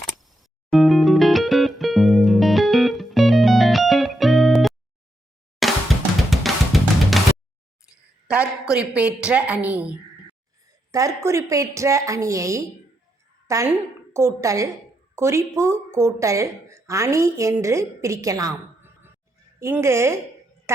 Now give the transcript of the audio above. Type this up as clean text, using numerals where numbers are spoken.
தற்குறிப்பேற்ற அணி. தற்குறிப்பேற்ற அணியை தன் கூட்டல் குறிப்பு கூட்டல் அணி என்று பிரிக்கலாம். இங்கு.